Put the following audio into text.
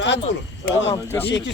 Rahat olun. Tamam, teşekkür.